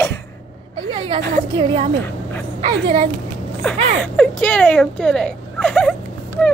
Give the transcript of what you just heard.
You got some security on me. I did it. I'm kidding, I'm kidding.